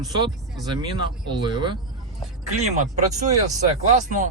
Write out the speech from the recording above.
Заміна оливи. Клімат працює, все класно.